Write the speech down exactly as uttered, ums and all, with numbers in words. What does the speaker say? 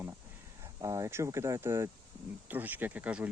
А якщо ви кидаєте трошечки, як я кажу,